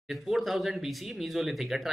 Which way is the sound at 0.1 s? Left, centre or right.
Centre.